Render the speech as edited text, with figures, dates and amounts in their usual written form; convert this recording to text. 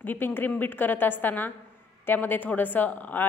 Whipping cream bit करत असताना त्यामध्ये थोडंसं.